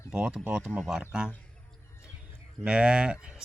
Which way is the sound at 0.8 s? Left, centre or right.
Centre.